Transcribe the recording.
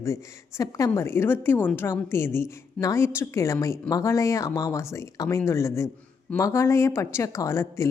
September 21ஆம் தேதி ஞாயிற்றுக்கிழமை மகாலய அமாவாசை அமைந்துள்ளது. மகாலய பட்ச காலத்தில்.